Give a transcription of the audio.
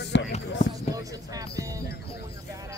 Explosions happen, you're cool, you're badass.